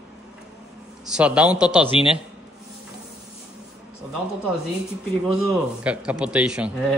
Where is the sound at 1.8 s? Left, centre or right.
Centre.